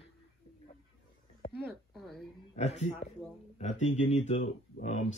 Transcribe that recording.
I think you need to.